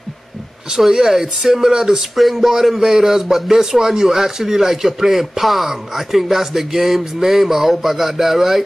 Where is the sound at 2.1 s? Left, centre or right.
Centre.